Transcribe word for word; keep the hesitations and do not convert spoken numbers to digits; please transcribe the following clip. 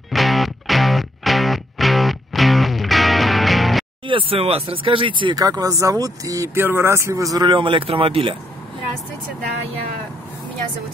Приветствуем вас. Расскажите, как вас зовут и первый раз ли вы за рулем электромобиля? Здравствуйте, да, я... меня зовут